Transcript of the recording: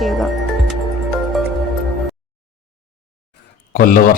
ചെയ്യുക. കൊല്ലവർഷ.